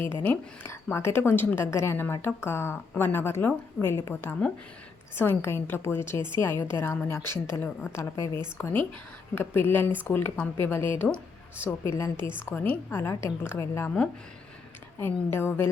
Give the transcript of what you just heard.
మీదనే. మాకైతే కొంచెం దగ్గరే అన్నమాట, ఒక 1 అవర్లో వెళ్ళిపోతాము. సో ఇంకా ఇంట్లో పూజ చేసి అయోధ్య రాముని అక్షింతలు తలపై వేసుకొని, ఇంకా పిల్లల్ని స్కూల్కి పంపివ్వలేదు. సో పిల్లల్ని తీసుకొని అలా టెంపుల్కి వెళ్ళాము. అండ్.